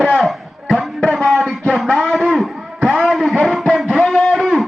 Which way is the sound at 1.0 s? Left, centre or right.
Centre.